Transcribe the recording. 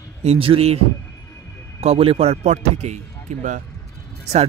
ইনজুরির কবলে পড়ার পর থেকেই কিংবা।